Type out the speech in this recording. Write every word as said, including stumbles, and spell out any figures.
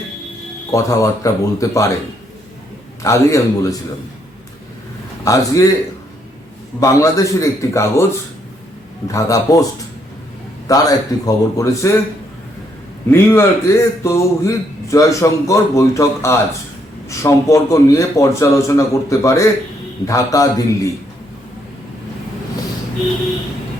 কথাবার্তা বলতে পারেন। আগেই আমি বলেছিলাম। আজকে বাংলাদেশের একটি কাগজ ঢাকা পোস্ট, তার একটি খবর করেছে, নিউ ইয়র্কে তৌহিদ জয়শঙ্কর বৈঠক আজ, সম্পর্ক নিয়ে পর্যালোচনা করতে পারে ঢাকা দিল্লি।